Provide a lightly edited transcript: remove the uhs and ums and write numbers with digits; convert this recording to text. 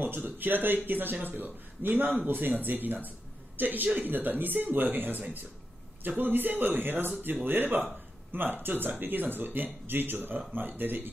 ちょっと平たい計算しちゃいますけど、2万5000円が税金なんです。じゃあ1割金だったら2500円減らせばいいんですよ。じゃあこの2500円減らすっていうことをやれば、まあちょっとざっくり計算ですけどね、11兆だから、まあ大体